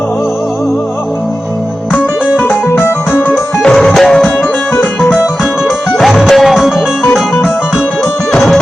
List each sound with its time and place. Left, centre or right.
2.6 s music: left
3.8 s music: centre
5.6 s music: centre
8.4 s music: centre